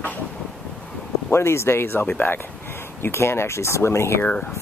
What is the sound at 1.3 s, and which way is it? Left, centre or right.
Speech, left.